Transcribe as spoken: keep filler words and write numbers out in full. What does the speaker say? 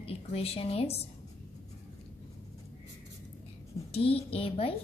Equation is dA by.